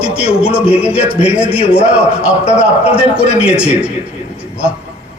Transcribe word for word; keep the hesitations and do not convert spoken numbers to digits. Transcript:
ওগুলো ভেঙে গেছে, ভেঙে দিয়ে ওরা আপনারা আপনাদের করে নিয়েছে। বাহ।